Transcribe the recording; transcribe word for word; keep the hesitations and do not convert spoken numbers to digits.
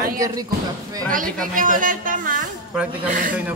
Ay, qué rico café. Prácticamente, el tamal. Prácticamente hoy no.